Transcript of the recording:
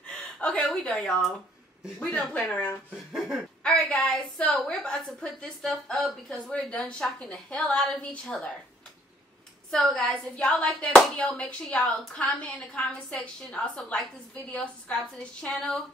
Okay, we done, y'all. We done playing around. All right, guys. So we're about to put this stuff up because we're done shocking the hell out of each other. So, guys, if y'all like that video, make sure y'all comment in the comment section. Also, like this video, subscribe to this channel.